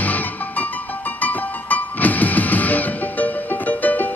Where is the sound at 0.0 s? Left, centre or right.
Left.